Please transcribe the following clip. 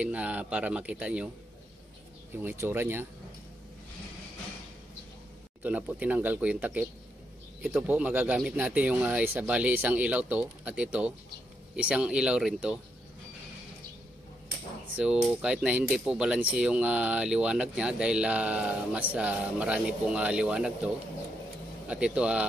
Na para makita nyo yung itsura niya. Ito na po, tinanggal ko yung takip. Ito po, magagamit natin yung isa, bali isang ilaw to, at ito isang ilaw rin to. So kahit na hindi po balanse yung liwanag niya dahil mas marami pong liwanag to. At ito.